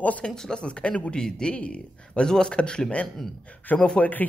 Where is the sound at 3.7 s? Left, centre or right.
Left.